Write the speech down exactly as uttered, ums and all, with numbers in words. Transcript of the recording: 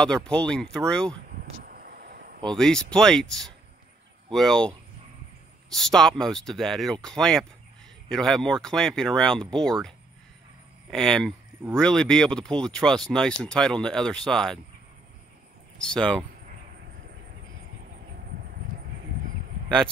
They're pulling through. Well, these plates will stop most of that. It'll clamp, it'll have more clamping around the board and really be able to pull the truss nice and tight on the other side. So that's